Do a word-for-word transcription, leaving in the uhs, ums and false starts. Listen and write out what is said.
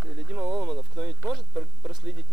Или Дима Ломанов, кто-нибудь может проследить?